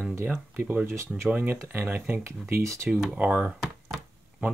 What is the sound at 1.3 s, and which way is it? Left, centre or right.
Speech, right.